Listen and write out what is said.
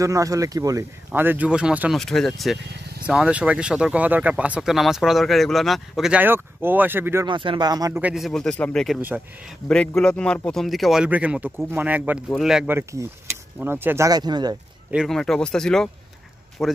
জন্য আসলে কি বলি, আমাদের যুব সমাজটা নষ্ট হয়ে যাচ্ছে। সো আমাদের সবাইকে সতর্ক হওয়া দরকার, পাঁচ ওয়াক্ত নামাজ পড়া দরকার, এগুলো না। ওকে, যাই হোক, ও এসে ভিডিওর মাঝখানে বা আমার ঢুকাই দিয়েছে, বলতেছিলাম ব্রেকের বিষয়। ব্রেকগুলো তোমার প্রথম দিকে অয়েল ব্রেকের মতো খুব, মানে একবার ধরলে একবার কি মনে হচ্ছে জায়গায় থেমে যায়, এরকম একটা অবস্থা ছিল। পরে।